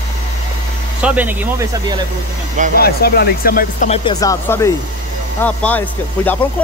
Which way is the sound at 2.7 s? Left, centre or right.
Left.